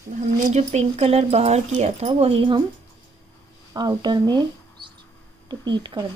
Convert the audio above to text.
हमने जो pink colour बाहर किया था वही हम आउटर में रिपीट कर।